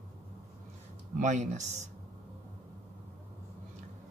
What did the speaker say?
Minus.